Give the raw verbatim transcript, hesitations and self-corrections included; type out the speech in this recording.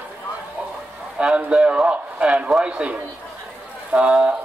And they're off and racing. Uh,